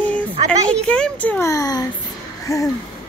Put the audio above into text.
And he came to us.